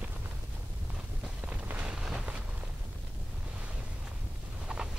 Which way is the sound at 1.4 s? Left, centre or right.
Right.